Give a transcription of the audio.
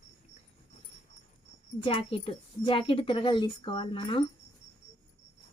Jacket తిరగలు తీసుకోవాలి మనం.